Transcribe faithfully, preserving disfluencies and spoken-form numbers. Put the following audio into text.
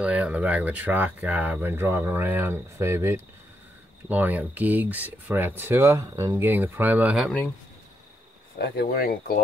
Out in the back of the truck, uh, been driving around a fair bit, lining up gigs for our tour and getting the promo happening. Fuck it, we're in